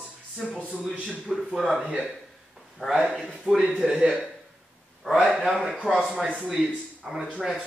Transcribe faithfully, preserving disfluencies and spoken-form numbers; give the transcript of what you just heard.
Simple solution, put the foot on the hip. All right, get the foot into the hip. All right, now I'm gonna cross my sleeves. I'm gonna transfer.